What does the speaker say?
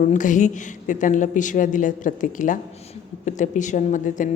काही ते त्यांना पिशव्या दिल्या प्रत्येकीला. त्या पिशव्यांमध्ये त्यांनी.